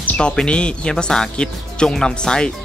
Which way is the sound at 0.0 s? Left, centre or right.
Left.